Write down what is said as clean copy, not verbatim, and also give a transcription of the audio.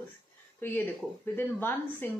तो ये देखो, with in one single.